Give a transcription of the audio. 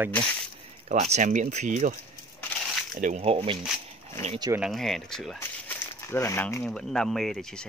Nhé. Các bạn xem miễn phí rồi để ủng hộ mình những trưa nắng hè, thực sự là rất là nắng nhưng vẫn đam mê để chia sẻ.